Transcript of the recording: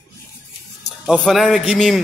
האופניים מגיעים.